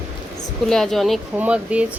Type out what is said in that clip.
স্কুলে আজ অনেক হোমওয়ার্ক দিয়েছে।